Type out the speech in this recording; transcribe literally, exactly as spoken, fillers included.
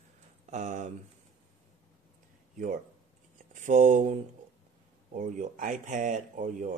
um, your phone or your iPad or your